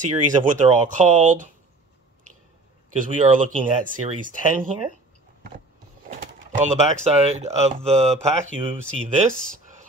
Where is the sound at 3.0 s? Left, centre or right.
Right.